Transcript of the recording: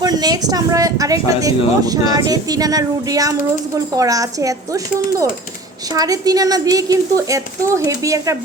Next আমরা আরেকটা দেখবো, 3.5 আনা রোডিয়াম রোজ গোল্ড করা আছে, এত সুন্দর। 3.5 আনা দিয়ে কিন্তু এত হেভি একটা।